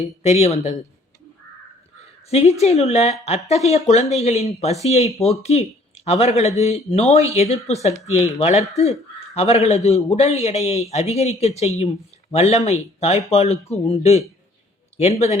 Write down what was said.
தெரிய வந்தது. சிகிச்சையிலுள்ள அத்தகைய குழந்தைகளின் பசியை போக்கி அவர்களது நோய் எதிர்ப்பு சக்தியை வளர்த்து அவர்களது உடல் எடையை அதிகரிக்கச் செய்யும் வல்லமை தாய்ப்பாலுக்கு உண்டு என்பதனை.